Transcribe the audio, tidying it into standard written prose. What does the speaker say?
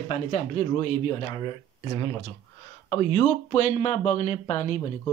पानी चाहिँ हामीले रो एबी भनेर हामीले एजम्पसन गर्छौँ। अब यो पोइन्टमा बग्ने पानी भनेको।